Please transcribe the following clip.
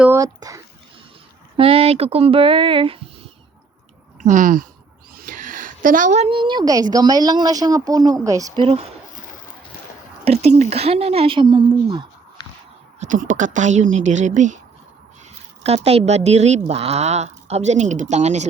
Cute. Ay, cucumber. Tanawan ninyo, guys, gamay lang na siya nga puno, guys, pero perting naghana na siya mamunga. Atong pagkatayo ni diri be. Katay ba diri ba? Absa ning gibutangan ni sila.